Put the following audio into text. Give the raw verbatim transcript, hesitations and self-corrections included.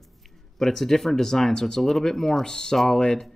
But it's a different design, so it's a little bit more solid.